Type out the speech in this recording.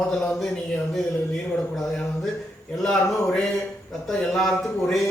வந்து நீங்கள் வந்து இதில் ஈடுபடக்கூடாது. ஏன்னா வந்து எல்லாருமே ஒரே ரத்தம், எல்லாத்துக்கும் ஒரே.